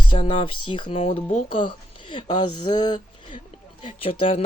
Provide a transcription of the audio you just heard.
На всіх ноутбуках з 14.